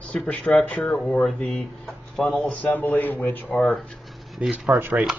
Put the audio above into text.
superstructure or the funnel assembly, which are these parts right